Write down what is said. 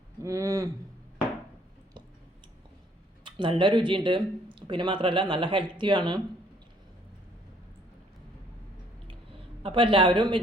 നല്ല രുചിയുണ്ട്. പിന്നെ മാത്രമല്ല നല്ല ഹെൽത്തിയാണ്. അപ്പോൾ എല്ലാവരും.